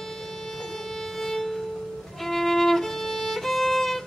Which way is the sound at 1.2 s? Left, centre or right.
Centre.